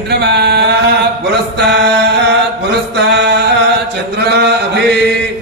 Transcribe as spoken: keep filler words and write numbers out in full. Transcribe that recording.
चन्द्रमा पुरस्तात् पुरस्तात् चन्द्रमा अभि।